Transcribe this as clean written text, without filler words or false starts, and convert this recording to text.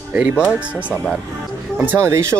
80 bucks? That's not bad. I'm telling you, they show